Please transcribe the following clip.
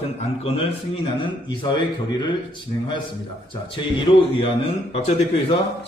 안건을 승인하는 이사회 결의를 진행하였습니다. 자, 제1호 의안은 각자 대표이사.